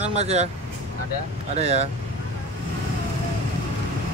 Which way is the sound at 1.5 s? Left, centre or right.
Right.